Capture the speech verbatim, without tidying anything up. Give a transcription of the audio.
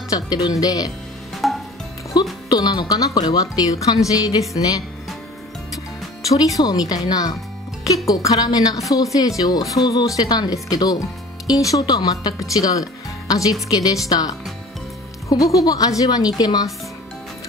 っちゃってるんで、ホットなのかなこれはっていう感じですね。チョリソーみたいな結構辛めなソーセージを想像してたんですけど、印象とは全く違う味付けでした。ほぼほぼ味は似てます。